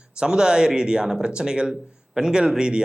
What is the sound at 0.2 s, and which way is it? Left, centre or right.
Speech, centre.